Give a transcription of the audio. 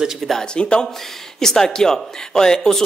atividades. Então, está aqui, ó, o